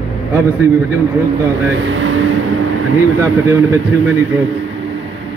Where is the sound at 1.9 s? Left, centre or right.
Right.